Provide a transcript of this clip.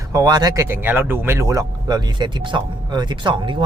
เพราะว่าถ้าเกิดอย่างเงี้ยเราดูไม่รู้หรอก เรา reset trip 2เออ trip 2ดีกว่า